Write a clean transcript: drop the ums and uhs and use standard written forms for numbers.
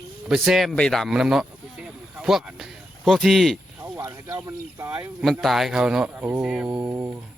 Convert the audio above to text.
ไปแซมไปดำน้ำเนาะ ไปแซม พวกที่ เขาหวานเขาเจ้ามันตาย มันตายเขาเนาะโอ้